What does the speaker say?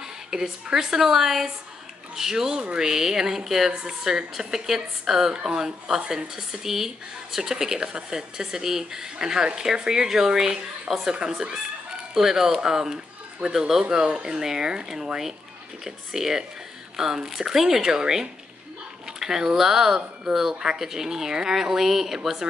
It is personalized jewelry, and it gives the certificates of authenticity, certificate of authenticity, and how to care for your jewelry. Also comes with this little, with the logo in there in white, you can see it, to clean your jewelry. And I love the little packaging here. Apparently it wasn't